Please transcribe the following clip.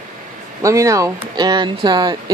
Let me know. And